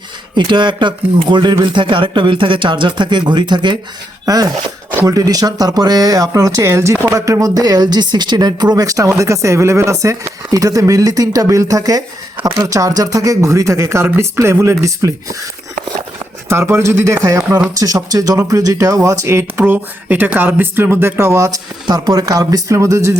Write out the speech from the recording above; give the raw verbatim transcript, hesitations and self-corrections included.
এটা একটা গোল্ডের বেল্ট থাকে, আরেকটা বেল্ট থাকে, চার্জার থাকে, ঘড়ি থাকে, হ্যাঁ, গোল্ড এডিশন। তারপরে আপনার হচ্ছে এলজি প্রোডাক্টের মধ্যে LG sixty nine pro ম্যাক্সটা আমাদের কাছে অ্যাভেলেবেল আছে। এটাতে মেনলি তিনটা বেল্ট থাকে, আপনার চার্জার থাকে, ঘড়ি থাকে, curve display, AMOLED display. তারপরে যদি দেখাই, আপনার হচ্ছে সবচেয়ে জনপ্রিয় যেটা watch eight pro, এটা কার্ভ ডিসপ্লের মধ্যে একটা ওয়াচ। তারপরে কার্ভ ডিসপ্লের মধ্যে যদি